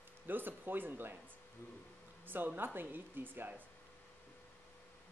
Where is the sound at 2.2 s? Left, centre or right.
Right.